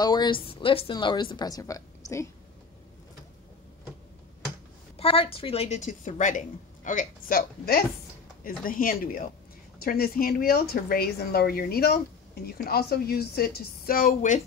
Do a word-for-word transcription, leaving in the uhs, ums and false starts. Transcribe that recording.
Lowers, lifts and lowers the presser foot. See? Parts related to threading. Okay, so this is the hand wheel. Turn this hand wheel to raise and lower your needle, and you can also use it to sew with.